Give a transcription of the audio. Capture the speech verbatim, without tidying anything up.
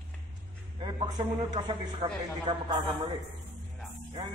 Eh, pag sumunod ka sa diskarte, hindi ka makakamali. Yan.